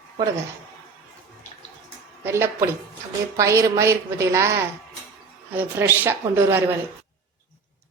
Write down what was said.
போடுங்க. வெள்ளைப்பொடி அப்படியே பயிறு மாதிரி இருக்குது பார்த்தீங்களா? அது ஃப்ரெஷ்ஷாக கொண்டு வருவார் இவர்.